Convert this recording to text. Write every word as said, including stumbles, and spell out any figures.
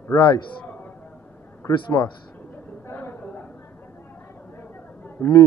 Rice, Christmas. Me.